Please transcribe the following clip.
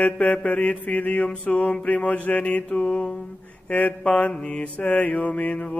Et peperit filium suum primogenitum, et pannis eum.